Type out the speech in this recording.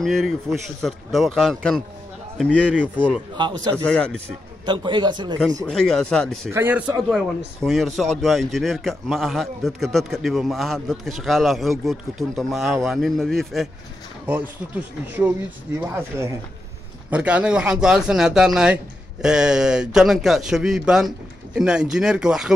Laamiyeeriga fuusha dabaqaan kan laamiyeeriga fuulo. Usaa dhisay. Isagaa dhisay. Tan ku xiga asaga. Kan ku xiga asaa dhisay. Kan yar socod waay waan. Kunyar socod waa injineerka, ma aha dadka dhiba, ma aha dadka shaqaalaha xoogood ku tunta, ma aha. Waa nin nadiif ah oo istatus iyo showgiis iyo waxaas ahayn. Marka annaga waxaan go'aansanay haddaan nahay jananka Shabiiban inaa injineerka wax.